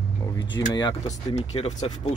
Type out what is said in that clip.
Bo widzimy, jak to z tymi kierowcami.